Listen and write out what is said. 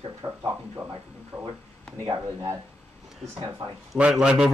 Script talking to a microcontroller, and they got really mad. This is kind of funny. Live over.